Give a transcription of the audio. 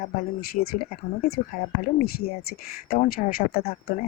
ভালো মিশিয়েছিল, এখনও কিছু খারাপ ভালো মিশিয়ে আছে। তখন সারা সপ্তাহ থাকতো না।